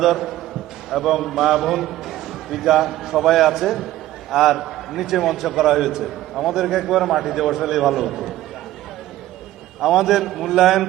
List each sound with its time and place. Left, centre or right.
0.0 s a man's voice: centre
9.8 s a man's voice: centre